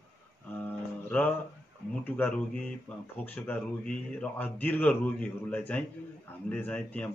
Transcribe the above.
र मुटुका रोगी, फोक्सोका रोगी र दीर्घ रोगीहरूलाई चाहिँ हामीले चाहिँ त्यहाँ।